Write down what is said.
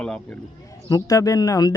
આપેલું. મુક્તાબેન.